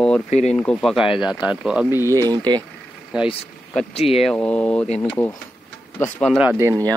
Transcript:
और फिर इनको पकाया जाता है। तो अभी ये ईंटें गाइस कच्ची है और इनको 10-15 दिन।